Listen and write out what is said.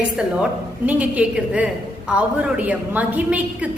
The Lord. நீங்க கேக்குறது அவருடைய மகிமைக்கு.